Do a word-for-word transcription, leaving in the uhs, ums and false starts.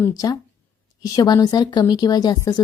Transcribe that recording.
तुमच्या हिशोबानुसार कमी किंवा जास्त.